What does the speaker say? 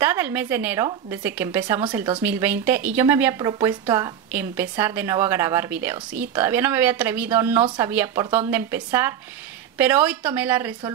Del mes de enero, desde que empezamos el 2020, y yo me había propuesto a empezar de nuevo a grabar videos y todavía no me había atrevido, no sabía por dónde empezar, pero hoy tomé la resolución.